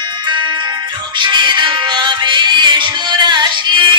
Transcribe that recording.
রসের আবেশ রাশি।